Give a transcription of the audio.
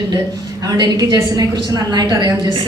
അതുകൊണ്ട് എനിക്ക് ജെസ്സിനെ കുറിച്ച് നന്നായിട്ട് അറിയാം. ജെസ്.